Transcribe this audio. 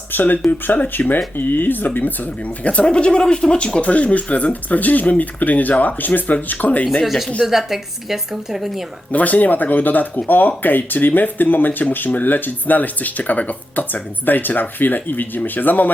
Przelecimy i zrobimy, co zrobimy. A co my będziemy robić w tym odcinku? Otworzyliśmy już prezent, sprawdziliśmy mit, który nie działa. Musimy sprawdzić kolejne Sprawdziliśmy jakieś dodatek z gwiazdką, którego nie ma. No właśnie nie ma tego dodatku. Okej, czyli my w tym momencie musimy lecieć, znaleźć coś ciekawego w toce, więc dajcie nam chwilę i widzimy się za moment.